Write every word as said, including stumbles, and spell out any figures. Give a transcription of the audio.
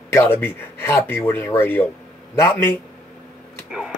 Gotta be happy with his radio. Not me.